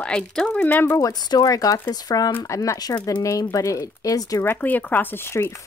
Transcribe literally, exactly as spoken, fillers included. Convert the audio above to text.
I don't remember what store I got this from. I'm not sure of the name, but it is directly across the street.